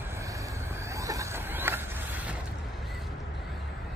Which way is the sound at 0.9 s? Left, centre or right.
Centre.